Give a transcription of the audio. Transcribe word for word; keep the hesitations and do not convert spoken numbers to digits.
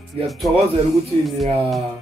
Ngiyakuthokozela ukuthi niya.